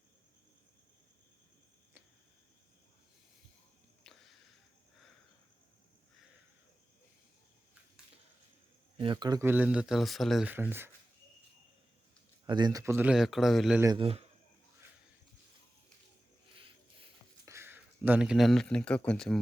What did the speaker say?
ఎక్కడికి వెళ్ళిందో తెలుస్తలేదు ఫ్రెండ్స్. అది ఇంత పొద్దులో ఎక్కడా వెళ్ళలేదు. దానికి నిన్నటి ఇంకా కొంచెం.